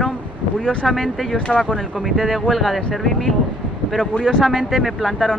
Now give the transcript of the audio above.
Curiosamente, yo estaba con el comité de huelga de Servimil, pero curiosamente me plantaron